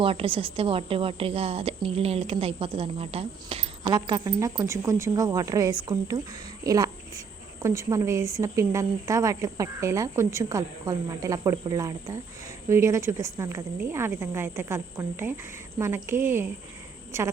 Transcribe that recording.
Water వేసేస్తే వాటరీగా అదే నీళ్ళు నీళ్ళ కింద అయిపోతుంది అనమాట. అలా కాకుండా కొంచెం కొంచెంగా వాటర్ వేసుకుంటూ ఇలా కొంచెం మనం వేసిన పిండి అంతా వాటికి పట్టేలా కొంచెం కలుపుకోవాలన్నమాట. ఇలా పొడి పొడిలాడుతా వీడియోలో చూపిస్తున్నాను కదండి, ఆ విధంగా అయితే కలుపుకుంటే మనకి చాలా.